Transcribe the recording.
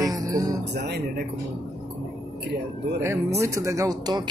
Como designer, né? Como criadora. É muito legal o toque.